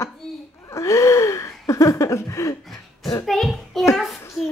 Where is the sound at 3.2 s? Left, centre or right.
Centre.